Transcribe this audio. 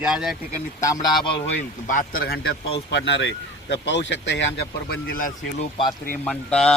ज्या ज्या ठिकाणी तांबडा आभाळ होईल, 72 घंट्यात पाऊस पडणार आहे. तर पाहू शकता, हे आमच्या परभणी जिल्हा सेलू, पाथरी, मंठा.